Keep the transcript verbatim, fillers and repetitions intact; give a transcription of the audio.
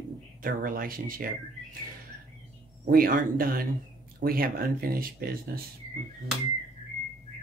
Their relationship. We aren't done. We have unfinished business. Mm-hmm.